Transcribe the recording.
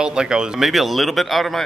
Felt like I was maybe a little bit out of my